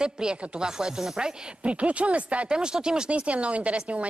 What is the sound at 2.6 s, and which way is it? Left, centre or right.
Speech, centre.